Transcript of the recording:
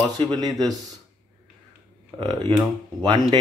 Possibly this, one day.